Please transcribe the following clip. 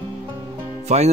Finally,